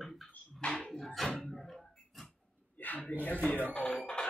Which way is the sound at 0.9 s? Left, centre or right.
Centre.